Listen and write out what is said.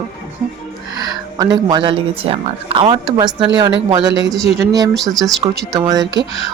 অনেক মজা লেগেছে আমার। আমার তো পার্সোনালি অনেক মজা লেগেছে, সেই জন্যই আমি সাজেস্ট করছি তোমাদেরকে।